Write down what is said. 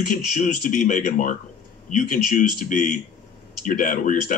You can choose to be Meghan Markle. You can choose to be your dad or your step.